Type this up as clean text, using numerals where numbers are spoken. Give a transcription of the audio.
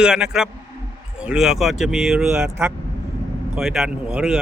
รือนะครับ หัวเรือก็จะมีเรือทัก คอยดันหัวเรือ